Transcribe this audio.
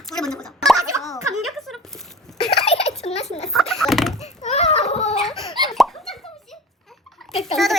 우리 먼저 보자. 감격스럽. 존나 신났어. 저도.